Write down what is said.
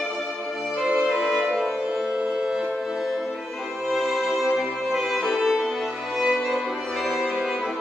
(no speech)